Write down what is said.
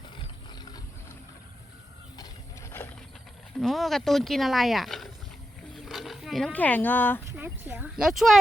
โอ้การ์ตูนกินอะไรอ่ะ กินน้ำแข็งเหรอ น้ำเขียว แล้วช่วย